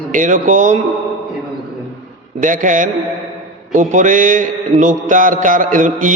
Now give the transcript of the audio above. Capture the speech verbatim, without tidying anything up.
এরকম দেখেন, উপরে নোক্তার কার।